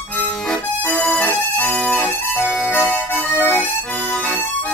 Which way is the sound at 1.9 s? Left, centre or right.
Left.